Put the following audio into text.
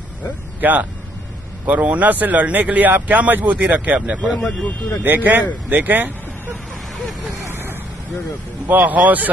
क्या कोरोना से लड़ने के लिए आप क्या मजबूती रखे अपने पास? मजबूती रखी। देखें देखें, बहुत।